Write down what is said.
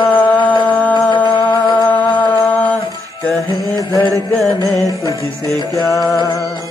कहे धड़कने तुझसे क्या।